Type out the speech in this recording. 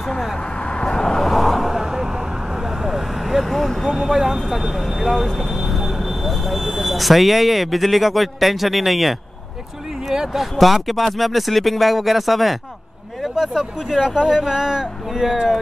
ये दो मोबाइल आराम से चार्ज होता है, मेरा और इसका। सही है, ये बिजली का कोई टेंशन ही नहीं है। एक्चुअली ये है 10। तो आपके पास में अपने स्लीपिंग बैग वगैरह सब है? हाँ, मेरे पास सब कुछ रखा है। मैं ये।